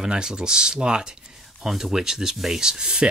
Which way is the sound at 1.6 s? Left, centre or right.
Centre.